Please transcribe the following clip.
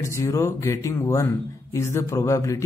0 getting 1 is the probability.